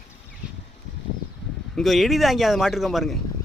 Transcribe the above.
இங்கே ஒரு எடிதாங்கி அதை மாட்டிருக்கோம் பாருங்க.